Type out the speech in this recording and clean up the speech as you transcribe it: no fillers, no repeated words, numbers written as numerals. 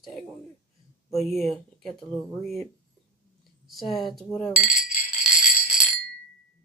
Tag on there. But yeah, it got the little red sides or whatever.